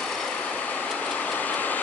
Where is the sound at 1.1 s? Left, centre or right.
Left.